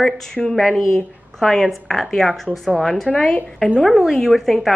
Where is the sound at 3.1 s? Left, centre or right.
Left.